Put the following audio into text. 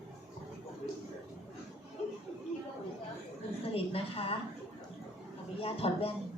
คุณสลิดนะคะ ขออนุญาตถอดแว่น